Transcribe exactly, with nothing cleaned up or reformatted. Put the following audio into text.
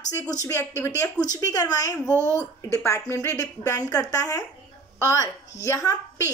से कुछ भी एक्टिविटी या कुछ भी करवाएं वो डिपार्टमेंट पे डिपेंड करता है। और यहाँ पे।